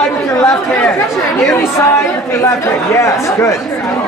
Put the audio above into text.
With your left hand. Inside with your left hand. Yes, good.